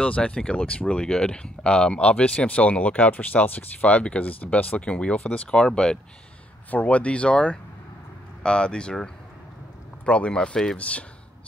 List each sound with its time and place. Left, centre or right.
0.0 s speech: centre
4.3 s speech: left
5.6 s speech: centre
6.7 s speech: left; by 10.8 s centre
10.8 s speech: left